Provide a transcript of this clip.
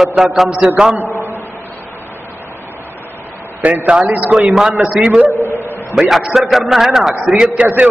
कम से कम 45 को ईमान नसीब, भाई अक्सर करना है ना, अक्सरियत कैसे?